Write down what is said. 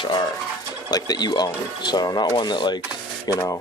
Like that you own. So not one that, like, you know,